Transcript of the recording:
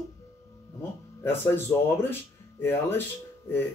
Tá bom? Essas obras, elas